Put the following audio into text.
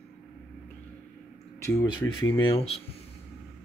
2 or 3 females.